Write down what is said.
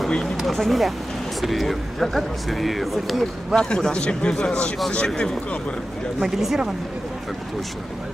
Фамилия? Сергеев. Как? Сергеев. Сергей, вы откуда? Мобилизированы? Так точно.